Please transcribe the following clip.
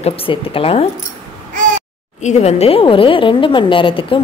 Cup சேர்த்துக்கலாம். இது வந்து ஒரு 2 மணி நேரத்துக்கு.